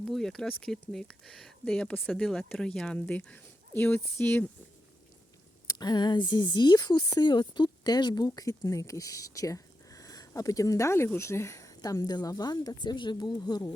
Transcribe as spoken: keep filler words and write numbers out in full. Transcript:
Був якраз квітник, де я посадила троянди. І оці е, зізіфуси, от тут теж був квітник іще. А потім далі вже, там, де лаванда, це вже був город.